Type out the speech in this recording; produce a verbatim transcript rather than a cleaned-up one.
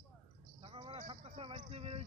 সকালবেলা সাতটার সময় বাড়ি থেকে বেরোই।